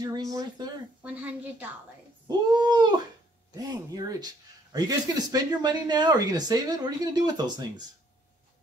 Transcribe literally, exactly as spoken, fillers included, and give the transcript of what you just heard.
Your ring worth there? One hundred dollars. Ooh, dang, you're rich. Are you guys gonna spend your money now? Are you gonna save it? What are you gonna do with those things?